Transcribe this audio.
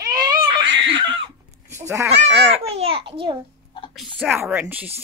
Sarah. Saren, she's.